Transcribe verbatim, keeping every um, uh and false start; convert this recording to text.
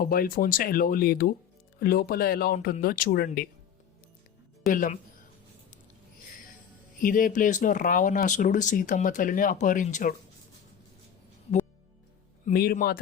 Mobile phones allow లేదు. లోపల ఎలా ఉంటుందో చూడండి. వెళ్ళాం. ఇదే ప్లేస్లో రావణాసురుడు సీతమ్మ తల్లిని అపహరించాడు. మీరు మాత్రం.